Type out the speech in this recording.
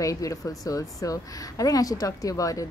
Very beautiful soul. So I think I should talk to you about it.